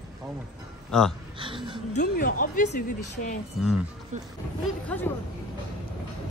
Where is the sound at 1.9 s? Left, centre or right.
Left.